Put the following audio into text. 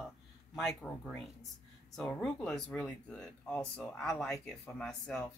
Microgreens. So arugula is really good. Also, I like it for myself.